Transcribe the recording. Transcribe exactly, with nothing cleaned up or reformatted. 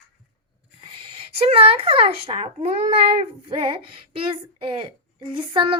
Şimdi arkadaşlar, bunlar ve biz e, Lisa'nın.